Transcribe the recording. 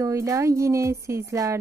Yine sizler.